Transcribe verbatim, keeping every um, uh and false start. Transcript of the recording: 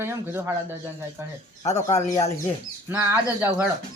એમ કીધું સાડા દસ હજાર સાયકલ હે. હા, તો કાલ લઈ આલી છે. ના, આજે જ જાવ, હેડો.